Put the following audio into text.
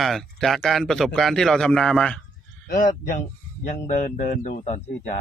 จากการประสบการณ์ที่เราทำนามา ก็ยังเดินดูตอนที่จะ